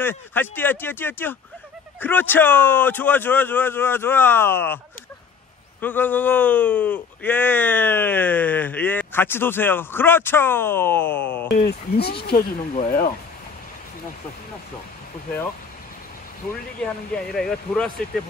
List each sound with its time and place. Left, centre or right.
0.0 s speech: centre
5.8 s speech: centre
11.5 s speech: left
16.8 s speech: centre